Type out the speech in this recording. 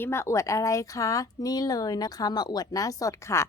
มาอวดอะไรคะ นี่เลยนะคะ มาอวดหน้าสดค่ะ